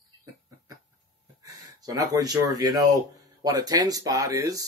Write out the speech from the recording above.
So I'm not quite sure if you know what a 10 spot is.